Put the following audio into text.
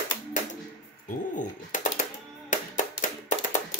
Ooh.